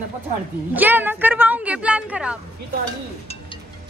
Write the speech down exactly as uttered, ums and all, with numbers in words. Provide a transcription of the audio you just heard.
ये ना करवाऊंगे प्लान खराब।